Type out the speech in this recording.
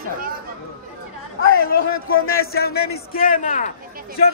Aí, Lohan começa, é o mesmo esquema. Joga.